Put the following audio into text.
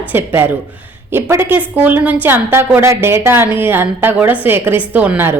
చెప్పారు. ఇప్పటికే స్కూల్ నుంచి అంతా కూడా డేటా అని అంతా కూడా స్వీకరిస్తూ ఉన్నారు.